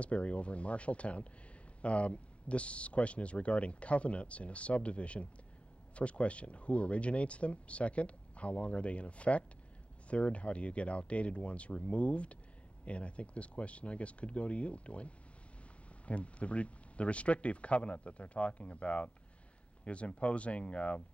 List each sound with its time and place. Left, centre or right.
0.0 s speech: left